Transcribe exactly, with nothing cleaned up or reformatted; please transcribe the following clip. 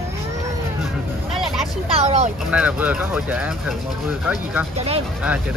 Đây là đã xin tàu rồi. Hôm nay là vừa có hội chợ An Thượng mà vừa có gì con? Chợ đêm. À, chợ.